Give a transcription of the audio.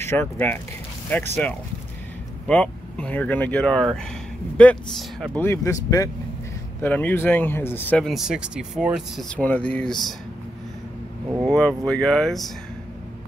SharkVac XL. Well, we're going to get our bits. I believe this bit that I'm using is a 7/64. It's one of these lovely guys.